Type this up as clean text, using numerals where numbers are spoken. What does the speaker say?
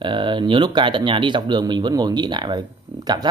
Nhiều lúc cài tận nhà đi dọc đường mình vẫn ngồi nghĩ lại và cảm giác.